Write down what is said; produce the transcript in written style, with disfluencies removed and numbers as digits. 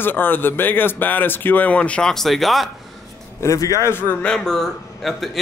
These are the biggest, baddest QA1 shocks they got. And if you guys remember, at the